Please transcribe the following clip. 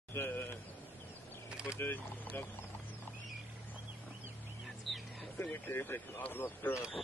I've lost.